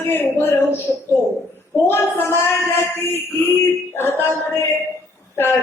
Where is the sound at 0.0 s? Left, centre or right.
Left.